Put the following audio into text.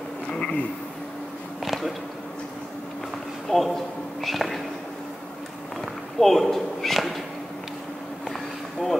Schritt. Und Schritt. Und Schritt. Und.